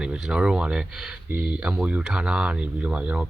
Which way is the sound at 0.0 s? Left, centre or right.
Centre.